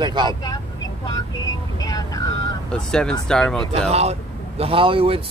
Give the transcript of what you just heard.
That called? A 7-star motel. The Hollywood.